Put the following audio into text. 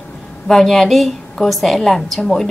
Vào nhà đi, cô sẽ làm cho mỗi.